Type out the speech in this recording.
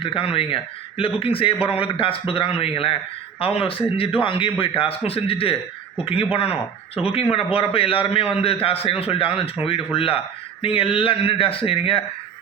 இருக்காங்கன்னு வைங்க. இல்லை குக்கிங் செய்ய போகிறவங்களுக்கு டாஸ்க் கொடுக்குறாங்கன்னு வைங்களேன். அவங்க செஞ்சுட்டும் அங்கேயும் போய் டாஸ்க்கும் செஞ்சுட்டு குக்கிங்கும் பண்ணணும். ஸோ குக்கிங் பண்ண போகிறப்ப எல்லாருமே வந்து டாஸ்க் செய்யணும்னு சொல்லிட்டாங்கன்னு வச்சுக்கோங்க. வீடு ஃபுல்லாக நீங்கள் எல்லாம் நின்று டாஸ்க் செய்கிறீங்க.